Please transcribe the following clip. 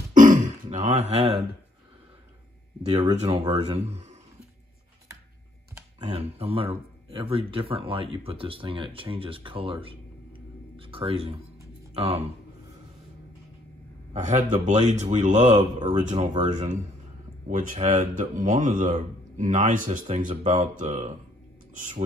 Now I had the original version, and no matter every different light you put this thing in, it changes colors. It's crazy. I had the Blades We Love original version, which had one of the nicest things about the